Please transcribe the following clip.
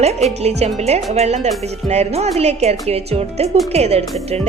ഇഡ്ഡലി ചെമ്പിൽ വെള്ളം തിളപ്പിച്ചിട്ടുണ്ടായിരുന്നു, അതിലേക്ക് ഇറക്കി വെച്ച് കൊടുത്ത് കുക്ക് ചെയ്തെടുത്തിട്ടുണ്ട്.